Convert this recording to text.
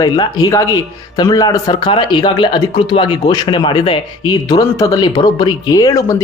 ಇಲ್ಲ. ಹೀಗಾಗಿ ತಮಿಳುನಾಡು ಸರ್ಕಾರ ಈಗಾಗಲೇ ಅಧಿಕೃತವಾಗಿ ಘೋಷಣೆ ಮಾಡಿದೆ, ಈ ದುರಂತದಲ್ಲಿ ಬರೋಬ್ಬರಿ 7 ಮಂದಿ.